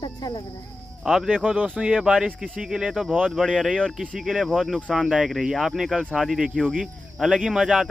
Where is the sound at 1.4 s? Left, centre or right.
Right.